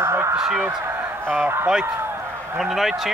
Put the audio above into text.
Mike DeShields. Mike won tonight.